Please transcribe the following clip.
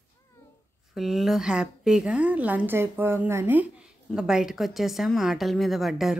Full హ్యాపీగా lunch అయిపోగానే ఇంకా బయటకు వచ్చేసాం, ఆటల మీద పడ్డారు.